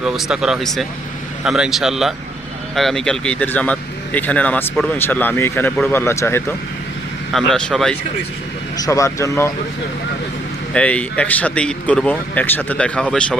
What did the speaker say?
ব্যবস্থা করা হয়েছে। আমরা ইনশাআল্লাহ আগামীকালকে ঈদের জামাত এখানে নামাজ পড়বো ইনশাআল্লাহ। আমি এখানে পড়বো আল্লাহ চাহে তো। আমরা সবাই সবার জন্য এই একসাথে ঈদ করব, একসাথে দেখা হবে সবাই।